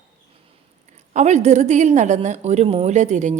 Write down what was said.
അവൾ ധൃതിയിൽ നടന്ന് ഒരു മൂല തിരിഞ്ഞ്.